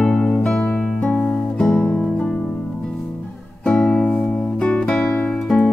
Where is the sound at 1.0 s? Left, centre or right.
Centre.